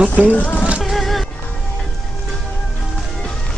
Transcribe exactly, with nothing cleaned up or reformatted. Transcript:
Okay.